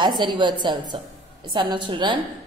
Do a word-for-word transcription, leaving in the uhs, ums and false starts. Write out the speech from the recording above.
As a river itself. Yes or no, children?